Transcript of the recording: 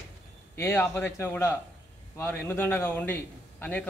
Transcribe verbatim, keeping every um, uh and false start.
ఏ ఆపద వచ్చినా కూడా వారు ఎన్నుదండగా ఉండి అనేక.